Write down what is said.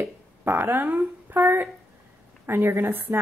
Bottom part, and you're gonna snap.